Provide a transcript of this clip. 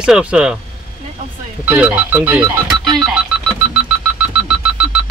있어요, 없어요? 네, 없어요. 그래요. 정지.